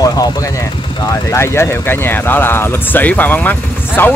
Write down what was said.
Hồi hộp với cả nhà. Rồi thì đây giới thiệu cả nhà đó là lực sĩ Phạm Văn Mắt. 6.